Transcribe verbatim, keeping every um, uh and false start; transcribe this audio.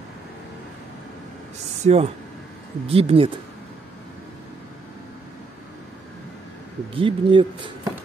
Все, гибнет. Гибнет.